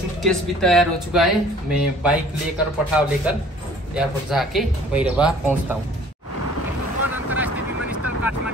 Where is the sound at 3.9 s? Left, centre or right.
Centre.